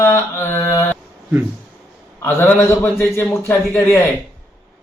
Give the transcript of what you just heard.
आजरा नगरपंचायतचे मुख्य अधिकारी आहे.